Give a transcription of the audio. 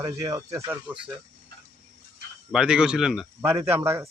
যে অত্যাচার করছে। বাড়িতে কেউ ছিলেন না? বাড়িতে আমরা।